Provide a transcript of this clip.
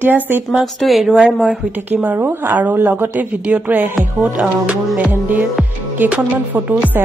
এতিয়া চিট মাস্কটো এৰুৱাই মই শুই থাকিম আৰু লগতে ভিডিঅ'টোৰ শেষত মোৰ মেহেন্দিৰ কেইখনমান ফটো।